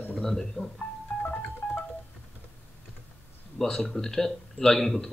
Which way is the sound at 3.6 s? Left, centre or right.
Centre.